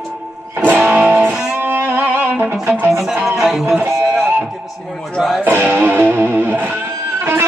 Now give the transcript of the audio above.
Set up how you want to set up. Give us more drive.